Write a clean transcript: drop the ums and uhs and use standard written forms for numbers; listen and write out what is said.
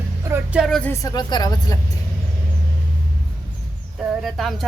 रोजच्या रोज हे सगळं करावंच लागते. तर आता आमच्या